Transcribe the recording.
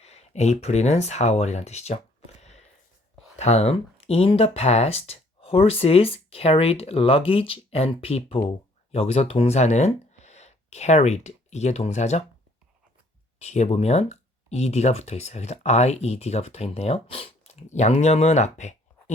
April은 4월이란 뜻이죠. 다음, in the past, horses carried luggage and people. 여기서 동사는 carried, 이게 동사죠. 뒤에 보면 ed가 붙어 있어요. 그래서 ied가 붙어 있네요. 양념은 앞에.